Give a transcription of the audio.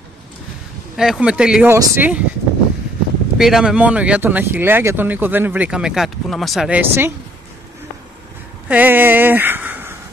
Έχουμε τελειώσει. Πήραμε μόνο για τον Αχιλλέα, για τον Νίκο δεν βρήκαμε κάτι που να μας αρέσει.